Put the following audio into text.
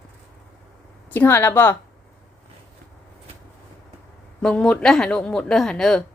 คิดฮอดแล้วบ่ เบิ่งมุดเด้อหาลูก มุดเด้อหาเด้อ